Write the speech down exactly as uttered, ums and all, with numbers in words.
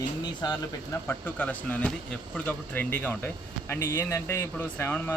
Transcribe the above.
ఎన్నిసార్లు పెట్టినా పట్టు కలెక్షన్ అనేది ఎప్పటికప్పుడు ట్రెండీగా ఉంటాయి. అండ్ ఏంటంటే ఇప్పుడు శ్రావణ.